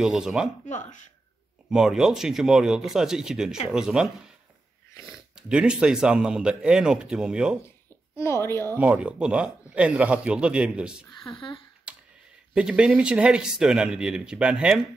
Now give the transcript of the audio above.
Yol o zaman? Mor. Mor yol. Çünkü mor yolda sadece iki dönüş var. O zaman dönüş sayısı anlamında en optimum yol Mor yol. Mor yol. Buna en rahat yolda diyebiliriz. Peki benim için her ikisi de önemli diyelim ki. Ben hem